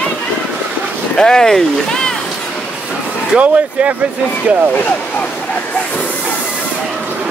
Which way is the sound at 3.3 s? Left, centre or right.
Right.